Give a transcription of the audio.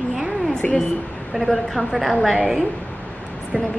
Yeah. To eat. We're gonna go to Comfort LA. It's gonna be